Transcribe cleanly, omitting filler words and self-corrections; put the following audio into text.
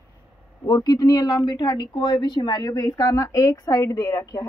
और कितनी लंबी ठाडी, कोई भी सिमा लियो भाई, इसका ना एक साइड दे रखा है।